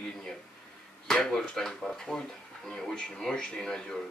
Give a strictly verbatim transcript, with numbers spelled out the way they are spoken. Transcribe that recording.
Или нет. Я говорю, что они подходят, они очень мощные и надежные.